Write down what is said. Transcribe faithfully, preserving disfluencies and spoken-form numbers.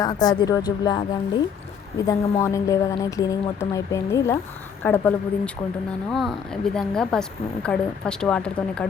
అది రోజు బ్లాగ్ అండి. ఈ విధంగా మార్నింగ్ లేవగానే క్లీనింగ్ మొత్తం అయిపోయింది. ఇలా కడపలు పూజించుకుంటున్నాను. ఈ విధంగా పసుపు కడు ఫస్ట్ వాటర్తోనే కడు.